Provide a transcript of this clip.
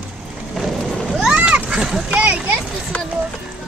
Ah! Okay, I guess this one will.